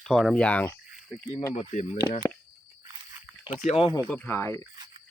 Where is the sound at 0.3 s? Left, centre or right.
Centre.